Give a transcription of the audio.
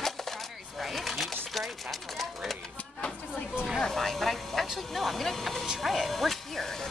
Strawberry Sprite? Peach Sprite? That sounds great. That's just like terrifying. But I actually, no, I'm gonna try it. We're here.